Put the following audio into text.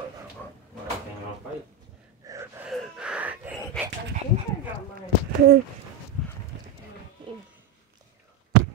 I think I got mine.